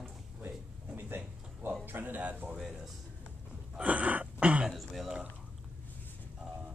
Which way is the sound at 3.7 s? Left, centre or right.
Right.